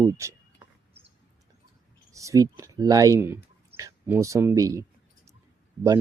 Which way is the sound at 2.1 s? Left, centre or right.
Centre.